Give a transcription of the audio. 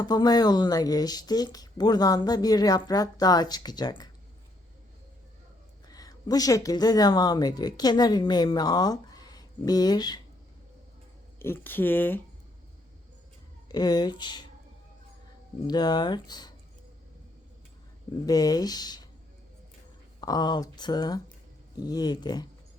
Kapama yoluna geçtik. Buradan da bir yaprak daha çıkacak. Bu şekilde devam ediyor. Kenar ilmeğimi al. 1, 2, 3, 4, 5, 6, 7.